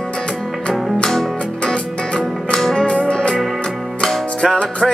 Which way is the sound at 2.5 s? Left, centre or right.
Centre.